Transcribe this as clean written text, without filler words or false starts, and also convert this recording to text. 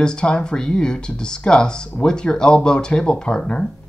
It is time for you to discuss with your ELBO table partner.